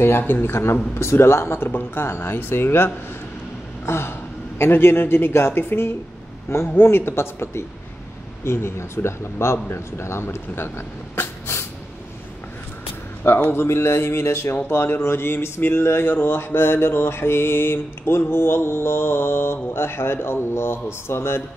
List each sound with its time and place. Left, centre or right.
0.2 s mantra: left
0.9 s speech: left
2.0 s speech: left
2.3 s mantra: left
3.8 s speech: left
4.6 s mantra: left
6.5 s speech: left
6.8 s mantra: left
8.5 s speech: left
11.1 s a sound: left
13.4 s speech: left
16.3 s mantra: left